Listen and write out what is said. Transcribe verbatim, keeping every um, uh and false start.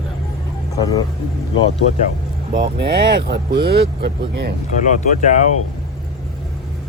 คอยรอตัวเจ้า บอกแน่ข่อยปึกข่อยปึกแง่ คอยรอตัวเจ้า